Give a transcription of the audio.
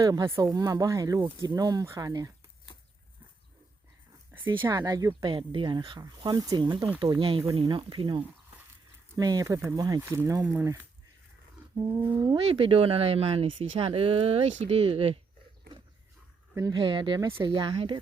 ริ่มผสมมาบ่ให้ลูกกินนมค่ะเนี่ย สีชาติอายุ8 เดือนค่ะ ความจริงมันต้องโตใหญ่กว่านี้เนาะพี่น้อง แม่เพิ่นบ่ให้กินนมมึงนะ โอ้ยไปโดนอะไรมาเนี่ยสีชาติเอ้ยขี้ดื้อเอ้ย เป็นแผลเดี๋ยวแม่ใส่ยาให้เด้อ